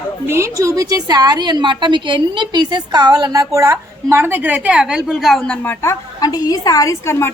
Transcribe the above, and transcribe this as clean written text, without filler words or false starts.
నేను చూపించే శారీ అన్నమాట, మీకు ఎన్ని పీసెస్ కావాలన్నా కూడా మన దగ్గర అయితే అవైలబుల్ గా ఉందన్నమాట. అంటే ఈ శారీస్ అనమాట.